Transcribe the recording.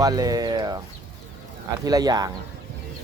ว่าแล้ว ทีละอย่าง